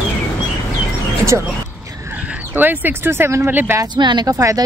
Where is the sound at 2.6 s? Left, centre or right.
Right.